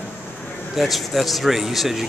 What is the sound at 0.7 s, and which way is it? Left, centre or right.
A man's voice, centre.